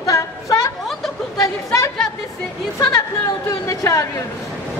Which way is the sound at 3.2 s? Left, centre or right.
Left.